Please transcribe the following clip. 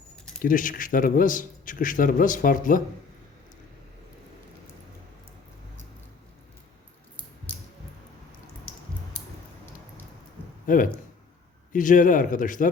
Giriş çıkışları biraz, çıkışlar biraz farklı. Evet. ICR arkadaşlar.